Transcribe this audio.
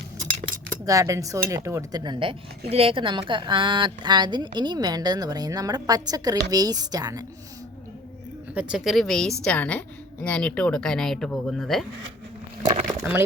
Garden soil ഇട്ട് കൊടുത്തിട്ടുണ്ട്. ഇതിലേക്ക് നമുക്ക് അതിന് ഇനിയും വേണ്ടതെന്ന് പറയുന്നത് നമ്മുടെ പച്ചക്കറി വേസ്റ്റാണ്. പച്ചക്കറി വേസ്റ്റാണ് ഞാൻ ഇട്ട് കൊടുക്കാനായിട്ട് പോകുന്നത്. നമ്മൾ.